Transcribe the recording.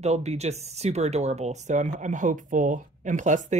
They'll be just super adorable. So I'm hopeful. And plus